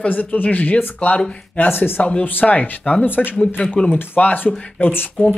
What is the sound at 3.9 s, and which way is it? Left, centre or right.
Speech, left.